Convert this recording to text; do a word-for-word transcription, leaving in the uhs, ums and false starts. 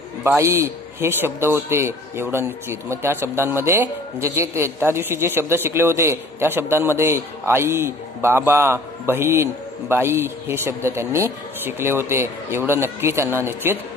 बाई हे शब्द होते एवढं निश्चित. मग त्या शब्दांमध्ये म्हणजे जे ते त्या दिवशी जे शब्द शिकले होते त्या शब्दांमध्ये आई, बाबा, बहीण, बाई हे शब्द त्यांनी शिकले होते एवढं नक्की त्यांना निश्चित.